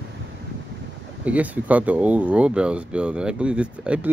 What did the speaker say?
I guess we call it the old Robel's building. I believe